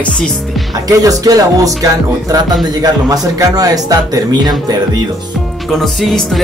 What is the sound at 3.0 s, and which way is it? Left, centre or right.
Speech, right.